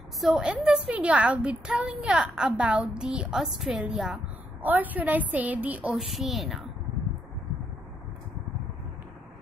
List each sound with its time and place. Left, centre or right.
0.2 s a woman's voice: centre
4.1 s a woman's voice: right
5.9 s a woman's voice: centre